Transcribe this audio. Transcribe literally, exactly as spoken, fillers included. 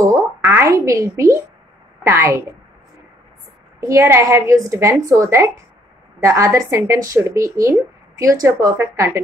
I will be tired. Here I have used when so that the other sentence should be in future perfect continuous.